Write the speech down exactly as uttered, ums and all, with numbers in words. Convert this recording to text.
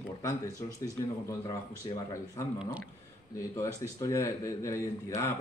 Importante, eso lo estáis viendo con todo el trabajo que se lleva realizando, ¿no? De toda esta historia de, de, de la identidad.